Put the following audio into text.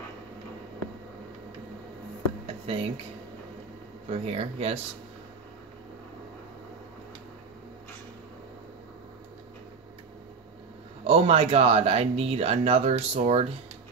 I think. Through here, yes. Oh my god, I need another sword.